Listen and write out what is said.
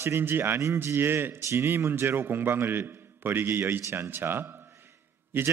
사실인지 아닌지의 진위 문제로 공방을 벌이기 여의치 않자 이제.